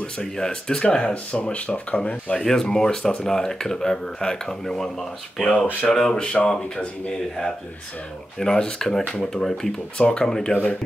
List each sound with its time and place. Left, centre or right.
0.0 s speech: left
2.6 s speech: centre